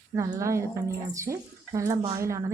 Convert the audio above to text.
நல்லா இது பண்ணியாச்சு. நல்லா பாயில் ஆனது.